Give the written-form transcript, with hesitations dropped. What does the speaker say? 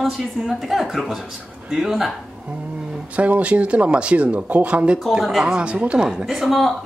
のシーズンになってから黒麹をしておくっていうような。最後のシーズンっていうのは、まあシーズンの後半でっていう。後半でですね。ああ、そういうことなんですね。で、その